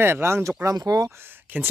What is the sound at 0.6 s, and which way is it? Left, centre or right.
Speech, right.